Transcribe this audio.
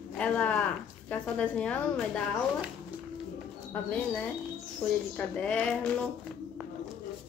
Ela fica só desenhando no meio da aula. Pra ver, né? Folha de caderno.